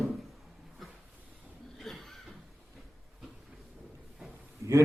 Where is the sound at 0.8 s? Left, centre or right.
Centre.